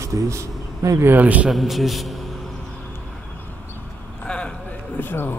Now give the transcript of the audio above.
60s, maybe early 70s. And it was all.